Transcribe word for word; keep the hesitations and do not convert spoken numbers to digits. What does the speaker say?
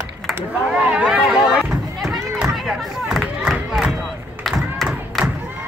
Good foul ball, good foul ball. You got this last time.